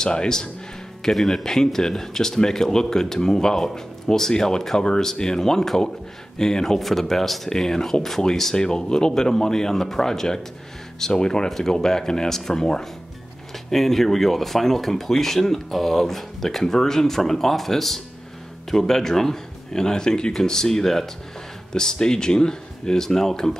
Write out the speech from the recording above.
Size, getting it painted just to make it look good to move out. We'll see how it covers in one coat and hope for the best and hopefully save a little bit of money on the project so we don't have to go back and ask for more. And here we go, the final completion of the conversion from an office to a bedroom. And I think you can see that the staging is now complete.